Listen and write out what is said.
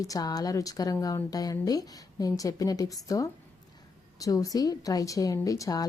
చాలా రుచికరంగా ఉంటాయండి. నేను చెప్పిన టిప్స్తో చూసి ట్రై చేయండి. చాలా.